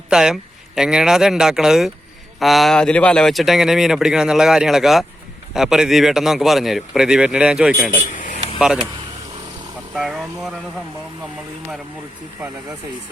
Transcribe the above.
പത്തായം എങ്ങനെയാണ് അത് ഉണ്ടാക്കണത്, അതിൽ വല വെച്ചിട്ട് എങ്ങനെ മീനെ പിടിക്കണം എന്നുള്ള കാര്യങ്ങളൊക്കെ പ്രദീപേട്ടൻ നമുക്ക് പറഞ്ഞുതരും. പ്രദീപേട്ടനോട് ഞാൻ ചോദിക്കണുണ്ട്, പറഞ്ഞു. പത്താഴം എന്ന് പറയുന്ന സംഭവം നമ്മൾ ഈ മരം മുറിച്ച് പലക സൈസ്.